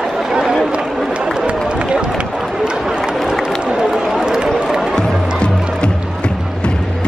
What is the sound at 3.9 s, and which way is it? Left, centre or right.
Run, centre.